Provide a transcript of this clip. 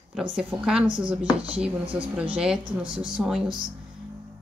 Pra você focar nos seus objetivos, nos seus projetos, nos seus sonhos.